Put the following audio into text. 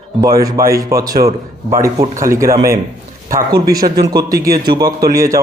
বয়স 22 বছর, বাড়ি পুটখালি গ্রামে। ঠাকুর বিসর্জন করতে গিয়ে যুবক তলিয়ে যাওয়া।